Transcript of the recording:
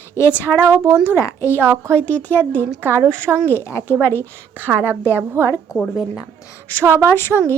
এছাড়াও বন্ধুরা, এই অক্ষয় তৃতীয়ার দিন কারোর সঙ্গে একেবারেই খারাপ ব্যবহার করবেন না, সবার সঙ্গে।